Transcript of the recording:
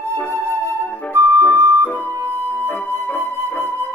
(no speech)